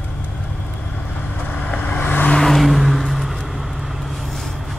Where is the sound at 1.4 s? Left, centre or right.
Left.